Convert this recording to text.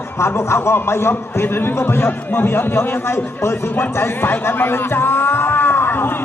ผ่านพวกเขาก็ไม่ยอมเพียงแต่ก็ไม่ยอมเมื่อพยายามยังไง เปิดศึกวัดใจใส่กันมาเลยจ้า